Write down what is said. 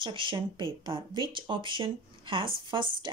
Construction paper. Which option has first